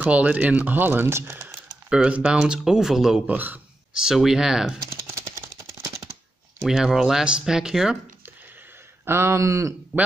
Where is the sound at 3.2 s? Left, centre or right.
Right.